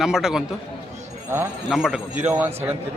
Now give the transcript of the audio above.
নাম্বারটা কোন তো? হ্যাঁ। নাম্বারটা কোন? 0173।